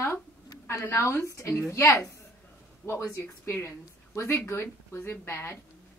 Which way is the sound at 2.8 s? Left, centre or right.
Left.